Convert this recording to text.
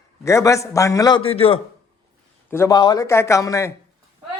गे बस, भांडणं लावतोय त्यो. तुझ्या भावाला काय काम नाही.